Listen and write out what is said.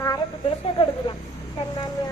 भारत देश घडविला. सन्मान्य.